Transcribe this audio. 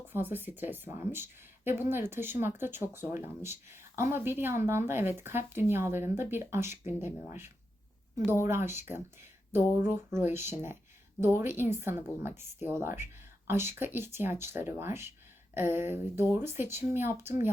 Fazla stres varmış ve bunları taşımakta çok zorlanmış. Ama bir yandan da evet, kalp dünyalarında bir aşk gündemi var. Doğru aşkı, doğru ruh eşini, doğru insanı bulmak istiyorlar. Aşka ihtiyaçları var. Doğru seçim mi yaptım,